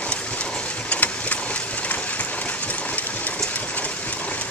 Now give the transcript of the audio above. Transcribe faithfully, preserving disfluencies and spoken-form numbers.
(no speech)